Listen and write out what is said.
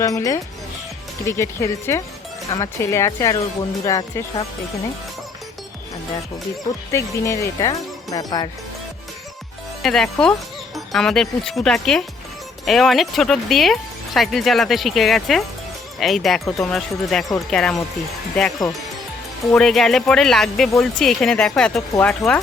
মিলে ক্রিকেট খেলছে। আমার ছেলে আছে আর ওর বন্ধুরা আছে সব এখানে। আর দেখো প্রত্যেক দিনের এটা ব্যাপার। দেখো আমাদের পুচকুটাকে, এ অনেক ছোট দিয়ে সাইকেল চালাতে শিখে গেছে। এই দেখো তোমরা শুধু দেখো ওর কেরামতি, দেখো পড়ে গেলে পরে লাগবে বলছি। এখানে দেখো এত খোয়া ঠোয়া।